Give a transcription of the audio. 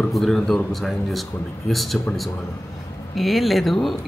కుదిరినంత వరకు సాయం చేసుకోండి. ఎస్, చెప్పండి సుమన గారు. ఏం లేదు.